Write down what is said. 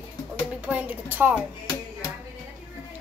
We're gonna be playing the guitar.